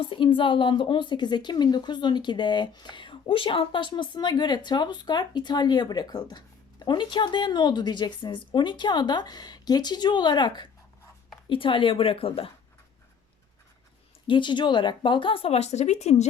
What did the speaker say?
İmzalandı 18 Ekim 1912'de. Uşi Antlaşması'na göre Trablusgarp İtalya'ya bırakıldı. 12 adaya ne oldu diyeceksiniz. 12 ada geçici olarak İtalya'ya bırakıldı. Geçici olarak Balkan Savaşları bitince.